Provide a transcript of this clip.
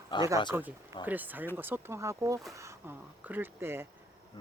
내가 맞아요. 거기. 그래서 자연과 소통하고 그럴 때.